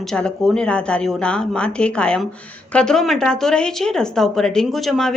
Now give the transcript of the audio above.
ચાલકો અને રાહદારીઓના માથે કાયમ ખતરો મંડરાતો રહે છે. રસ્તા ઉપર ઢીંગો જમાવી.